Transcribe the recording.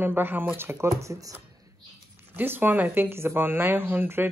Remember how much I got it. This one I think is about 900.